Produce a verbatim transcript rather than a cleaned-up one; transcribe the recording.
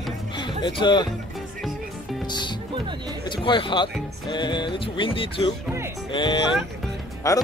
It's uh, it's, it's quite hot and it's windy too. And I don't.